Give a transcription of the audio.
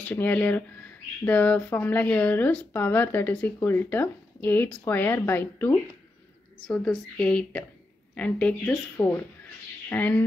Earlier the formula here is power, that is equal to 8 square by 2. So this 8 and take this 4, and